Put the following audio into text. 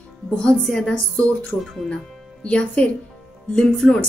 बहुत ज़्यादा sore throat होना या फिर लिम्फ नोड्स।